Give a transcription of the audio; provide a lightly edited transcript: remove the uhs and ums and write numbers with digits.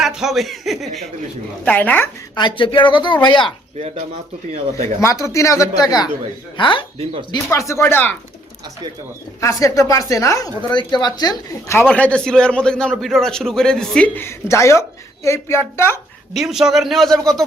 রাত হবে। এটাতে বেশি মাল। তাই না? আচ্ছা, পেয়ারা কত ভাইয়া? পেয়ারটা মাত্র 3000 টাকা। মাত্র 3000 টাকা। কিন্তু ভাই। হ্যাঁ, ডিম পারছে। ডিম পারছে কয়টা? আজকে একটা পারছে। আজকে একটা পারছে না? আপনারা দেখতে পাচ্ছেন খাবার খাইতেছিল, এর মধ্যে কিন্তু আমরা ভিডিওটা শুরু করে দিচ্ছি। যাই হোক, এই পেয়ারটা ডিম সহকারে নেওয়া যাবে কত?